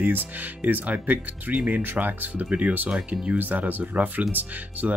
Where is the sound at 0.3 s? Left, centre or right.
Right.